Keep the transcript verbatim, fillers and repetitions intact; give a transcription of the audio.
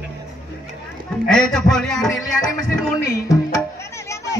Ayo coba liyane, liyane mesti muni.